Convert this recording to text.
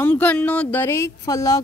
સમઘનનો દરેક ફલક.